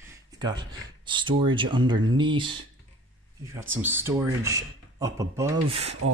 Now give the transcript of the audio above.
You've got storage underneath. You've got some storage up above.